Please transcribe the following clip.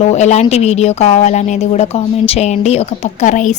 ఎలాంటి వీడియో కావాలనేది కూడా కామెంట్ చేయండి. ఒక పక్క రైస్.